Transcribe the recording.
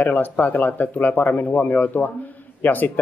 Erilaiset päätelaitteet tulee paremmin huomioitua. Ja sitten